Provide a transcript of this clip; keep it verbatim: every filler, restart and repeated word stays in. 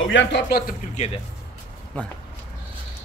U ham tortyapti butulkada. Mana.